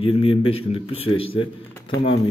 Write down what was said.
20-25 günlük bir süreçte tamamıyla